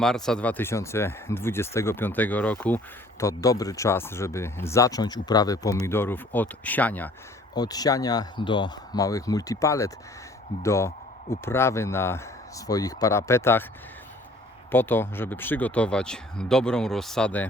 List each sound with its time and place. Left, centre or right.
0.0 s speech: centre
14.7 s speech: centre